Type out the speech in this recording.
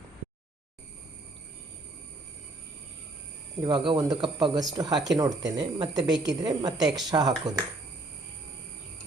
ಇವಾಗ 1 ಕಪ್ ಆಗೋಷ್ಟು ಹಾಕಿ ನೋಡ್ತೇನೆ, ಮತ್ತೆ ಬೇಕಿದ್ದರೆ ಮತ್ತೆ ಎಕ್ಸ್ಟ್ರಾ ಹಾಕೋದು.